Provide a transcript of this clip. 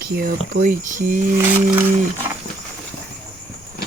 Iki apa iki?